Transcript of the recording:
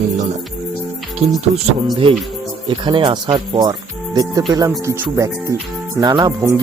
মিলল না। কিন্তু সন্ধেই এখানে আসার পর দেখতে পেলাম কিছু ব্যক্তি নানা ভঙ্গি।